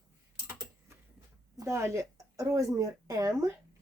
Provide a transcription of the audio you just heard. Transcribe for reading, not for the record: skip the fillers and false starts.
Далі розмір М.